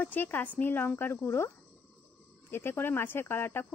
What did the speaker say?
হচ্ছে কাশ্মীর লঙ্কার গুঁড়ো, এতে করে মাছের কালারটা খুব